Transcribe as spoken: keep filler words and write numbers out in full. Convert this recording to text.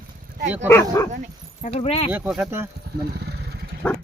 એક વખત એક વખત મને.